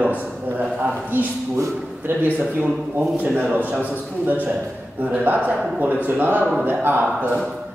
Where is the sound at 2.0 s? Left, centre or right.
Right.